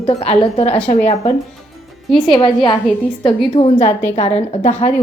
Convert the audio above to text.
आलं तर अशा वेळी आपण ही सेवा जी आहे ती स्थगित होऊन जाते, कारण 10